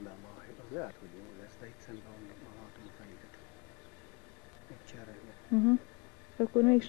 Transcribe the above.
Az lehet, hogy jó lesz, de itt szemben vannak, már látom a fejüket. Egy cserege. Akkor még.